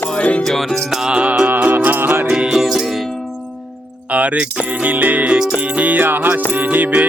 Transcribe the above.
কয়জন নারী রে? আর গেলে কি আসিবে?